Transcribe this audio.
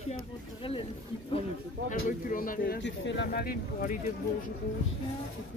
Elle recule en arrière. Tu fais la maline pour aller dire bonjour au chien.